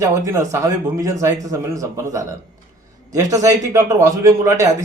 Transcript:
वतीनं सहावे भूमिजन साहित्य संमेलन संपन्न झालं. ज्येष्ठ साहित्यिक डॉक्टर वासुदेव मुलाटे.